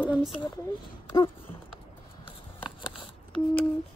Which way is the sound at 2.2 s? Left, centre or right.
Left.